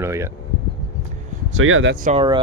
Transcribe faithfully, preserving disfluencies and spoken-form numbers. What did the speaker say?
Know yet. So yeah, that's our. Uh,